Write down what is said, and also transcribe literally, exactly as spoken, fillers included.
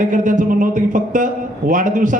कार्यकर्त्यांचं म्हणणं होतं की फक्त वाढदिवसा.